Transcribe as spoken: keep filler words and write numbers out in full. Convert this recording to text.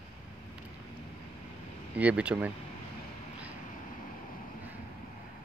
ये बिचुमिन।